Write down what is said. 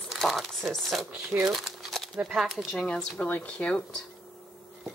Box is so cute. The packaging is really cute.